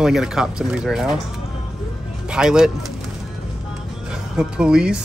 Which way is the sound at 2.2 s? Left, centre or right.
Centre.